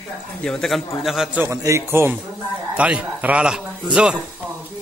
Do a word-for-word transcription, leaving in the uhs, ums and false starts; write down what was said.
Tiang te kan puina kha chaw kan ei khawm ta ni rala zo.